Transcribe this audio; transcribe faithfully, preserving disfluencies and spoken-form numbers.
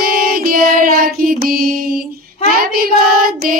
Dear Rakhi Di, happy birthday.